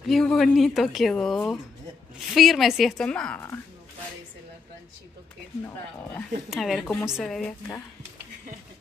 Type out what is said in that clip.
Bien bonito quedó. Firme si esto no. No parece el ranchito que No. estaba. A ver cómo se ve de acá.